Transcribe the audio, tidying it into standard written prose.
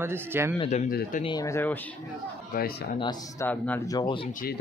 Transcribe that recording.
འདི་ཇེམ་མེ་ད་མི་འདི་ཏ་ནི་མེ་ཟ་ཡོ་ཤ། གའིས་ཨ་ནཱ་སི་ཊ་ནཱ་ལས་འགྱོ་དགོ་བཟུམ་ཅིག།